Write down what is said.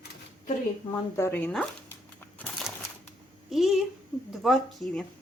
3 мандарина і 2 ківі.